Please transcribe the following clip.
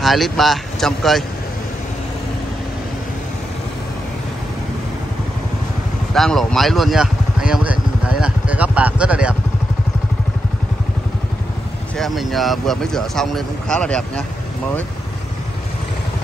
2 lít 3, 100 cây. Đang lổ máy luôn nha. Anh em có thể nhìn thấy này, cái góc bạc rất là đẹp. Xe mình vừa mới rửa xong nên cũng khá là đẹp nha, mới.